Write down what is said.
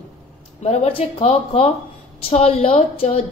બરોબર છે? ખ, ઘ, છ, લ, ચ.